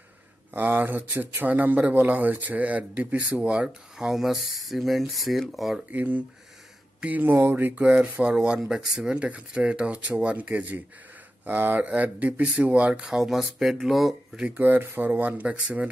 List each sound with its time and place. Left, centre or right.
0.5 s speech: right
3.6 s speech: centre
5.9 s speech: right
7.3 s speech: right
7.7 s speech: right
13.0 s speech: centre
14.6 s speech: right